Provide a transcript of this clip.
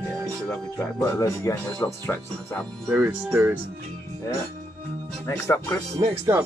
Yeah, it's a lovely track. But again, there's lots of tracks on this album. There is. Yeah. Next up, Chris. Next up.